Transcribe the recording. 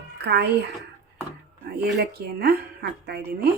ಕಾಯಿ ಏಲಕ್ಕಿಯನ್ನು ಹಾಕ್ತಾಯಿದ್ದೀನಿ.